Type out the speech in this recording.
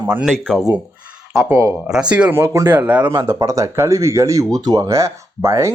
மண்ணை கவ்வும். அப்போது ரசிகர்கள் முதற்கொண்டு எல்லாருமே அந்த படத்தை கழுவி கழுவி ஊற்றுவாங்க.